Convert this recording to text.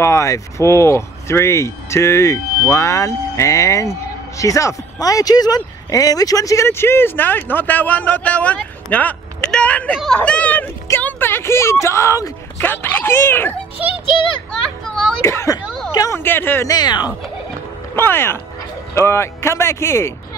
5, 4, 3, 2, 1, and she's off. Maya, choose one. And which one's she going to choose? No, not that one, not that one. No. None! None! Come back here, dog! Come back here! She didn't like the lollipop at all. Go and get her now. Maya. All right, come back here.